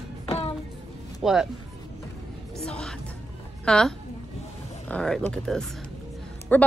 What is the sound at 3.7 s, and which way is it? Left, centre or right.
A woman's voice, centre.